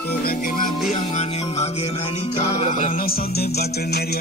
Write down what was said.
බැගේ මැද්දියන් අනේ මගේ මැණිකා. සද්ද බට.